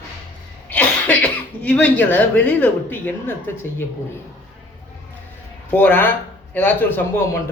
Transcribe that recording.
இவங்களை வெளியில் விட்டு என்னத்தை செய்ய போறீங்க? போகிறேன், ஏதாச்சும் ஒரு சம்பவம் பண்ணுறேன்.